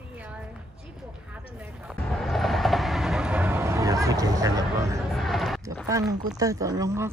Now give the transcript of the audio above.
Giờ tôi chạy sang gặp đó. Cho ba nó cũng tới tao lòng.